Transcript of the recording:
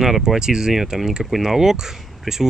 Надо платить за нее там никакой налог. То есть вы